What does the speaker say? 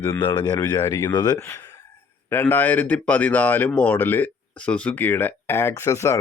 ഇതെന്നാണ് ഞാൻ വിചാരിക്കുന്നത്. 2014 മോഡല് സുസുക്കിയുടെ ആക്സസ് ആണ്.